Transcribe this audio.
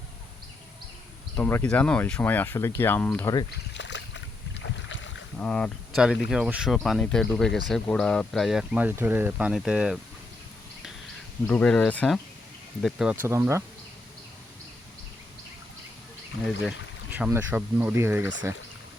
তোমরা কি জানো এই সময় আসলে কি আম ধরে? আর চারিদিকে অবশ্য পানিতে ডুবে গেছে, গোড়া প্রায় এক মাস ধরে পানিতে ডুবে রয়েছে, দেখতে পাচ্ছ তোমরা। এই যে সামনে সব নদী হয়ে গেছে।